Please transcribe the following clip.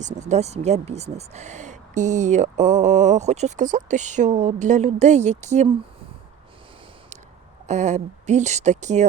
Да, сім'я, бізнес. І хочу сказати, що для людей, які більш такі